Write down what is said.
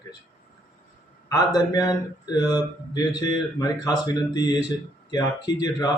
છે. આ દરમિયાન જે છે, મારી ખાસ વિનંતી એ છે કે આખી જે ડ્રાફ્ટ.